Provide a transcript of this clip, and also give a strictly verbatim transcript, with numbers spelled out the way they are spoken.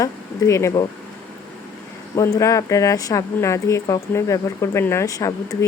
ধুয়ে নেব। বন্ধুরা, আপনারা সাবু না ধুয়ে কখনোই ব্যবহার করবেন না। সাবু ধুয়ে।